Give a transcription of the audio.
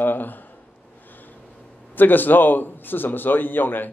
这个时候是什么时候应用呢？